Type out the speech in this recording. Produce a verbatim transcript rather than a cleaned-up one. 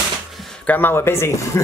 Grandma, we're busy.